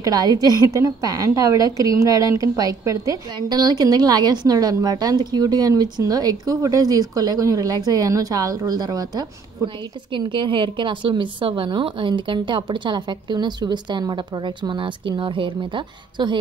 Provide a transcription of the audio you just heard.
ఇక్కడ ఆదిత్య అయితే నా ప్యాంట్ ఆవిడ క్రీమ్ రాయడానికి పైకి పెడితే వెంటనే కిందకి లాగేస్తున్నాడు అనమాట. అంత క్యూట్గా అనిపించిందో. ఎక్కువ ఫొటోస్ తీసుకోలే, కొంచెం రిలాక్స్ అయ్యాను చాలా రోజుల తర్వాత. Night skin care, hair care అసలు మిస్ అవ్వను, ఎందుకంటే అప్పుడు చాలా ఎఫెక్టివ్నెస్ చూపిస్తాయి అనమాట ప్రొడక్ట్స్ మన skin are hair మీద. సో.